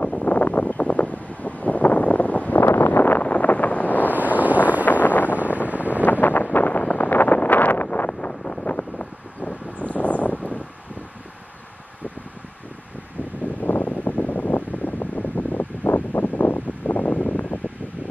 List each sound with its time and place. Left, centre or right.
0.0 s wind noise: left
0.3 s wind noise: left
2.6 s wind noise: left
4.1 s wind noise: right
5.0 s wind noise: left
5.7 s wind noise: right
6.2 s wind noise: left
8.6 s wind: left
9.8 s a sound: left
13.7 s wind: left